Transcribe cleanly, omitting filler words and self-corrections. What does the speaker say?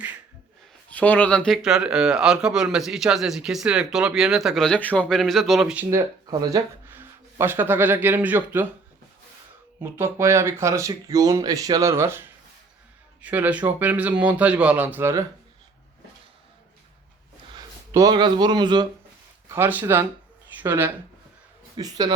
Sonradan tekrar arka bölmesi, iç haznesi kesilerek dolap yerine takılacak. Şofbenimiz de dolap içinde kalacak. Başka takacak yerimiz yoktu. Mutfak bayağı bir karışık, yoğun eşyalar var. Şöyle şofbenimizin montaj bağlantıları. Doğalgaz borumuzu karşıdan şöyle üstten.